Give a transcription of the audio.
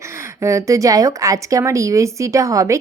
তো যাই হোক, আজকে আমার ইউএসজিটা হবে।